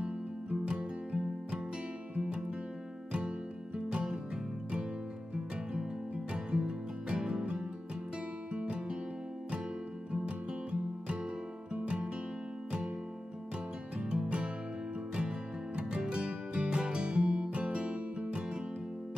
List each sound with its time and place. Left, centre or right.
0.0 s music: right
5.3 s music: right
10.1 s music: right
14.0 s music: centre